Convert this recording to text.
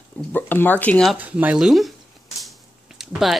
marking up my loom. But